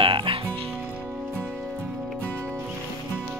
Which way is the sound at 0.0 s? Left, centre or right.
Right.